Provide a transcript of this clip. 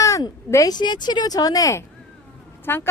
4시에 치료 전에 잠깐.